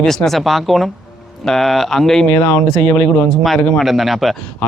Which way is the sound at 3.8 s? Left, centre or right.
Centre.